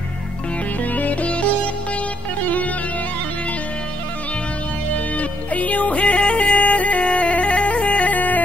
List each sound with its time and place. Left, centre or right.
0.9 s music: left
4.9 s music: left